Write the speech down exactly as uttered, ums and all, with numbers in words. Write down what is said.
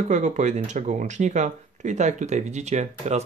Zwykłego pojedynczego łącznika, czyli tak jak tutaj widzicie, teraz.